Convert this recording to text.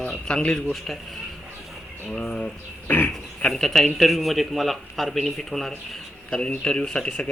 चांगलीच गोष्ट आहे, कारण त्याचा इंटरव्ह्यूमध्ये तुम्हाला फार बेनिफिट होणार आहे, कारण इंटरव्ह्यूसाठी सगळ्यात.